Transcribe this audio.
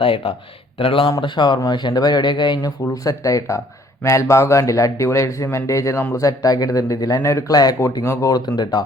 ആയിട്ടാ. ഇത്രയുള്ള നമ്മുടെ ഷവർമ മെഷീന്റെ പരിപാടിയൊക്കെ കഴിഞ്ഞ് ഫുൾ സെറ്റായിട്ടാ. മേൽഭാഗം കണ്ടില്ല, അടിപൊളിയായിട്ട് സിമെൻറ്റ് വെച്ച് നമ്മൾ സെറ്റാക്കി എടുത്തിട്ടുണ്ട്. ഇതിൽ തന്നെ ഒരു ക്ലേ കോട്ടിംഗ് ഒക്കെ കൊടുത്തിട്ടുണ്ട് കേട്ടോ.